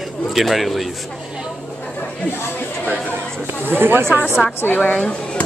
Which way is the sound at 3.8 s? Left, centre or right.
Right.